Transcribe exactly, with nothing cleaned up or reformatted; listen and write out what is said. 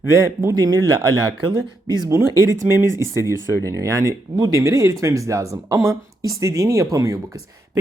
Ve bu demirle alakalı biz bunu eritmemiz istediği söyleniyor. Yani bu demiri eritmemiz lazım ama istediğini yapamıyor bu kız.